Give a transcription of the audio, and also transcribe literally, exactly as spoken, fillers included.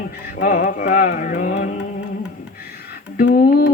অকারণ। দু।